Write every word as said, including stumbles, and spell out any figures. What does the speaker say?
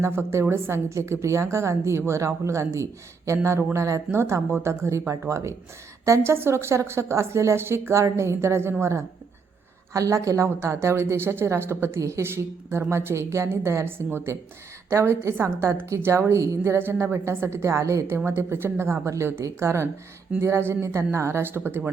फक्त एवढेच सांगितले की प्रियांका गांधी व राहुल गांधी यांना रुग्णालयात न थांबवता घरी पाठवावे. त्यांच्या सुरक्षारक्षक असलेल्या शीख गार्डने इंदिराजींवर हल्ला केला होता. त्यावेळी देशाचे राष्ट्रपती हे शीख धर्माचे ज्ञानी दयाल सिंग होते. त्यावेळी ते सांगतात की ज्यावेळी इंदिराजींना भेटण्यासाठी ते आले तेव्हा ते प्रचंड घाबरले होते, कारण इंदिराजींनी त्यांना राष्ट्रपती.